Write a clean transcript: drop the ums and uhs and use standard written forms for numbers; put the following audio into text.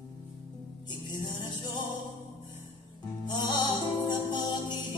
Y quedara yo atrapado aquí.